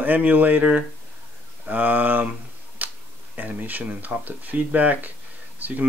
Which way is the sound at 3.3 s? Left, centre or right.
Right.